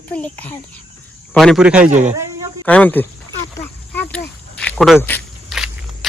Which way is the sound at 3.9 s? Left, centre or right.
Centre.